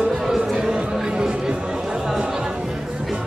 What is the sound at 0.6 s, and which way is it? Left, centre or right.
Music, centre.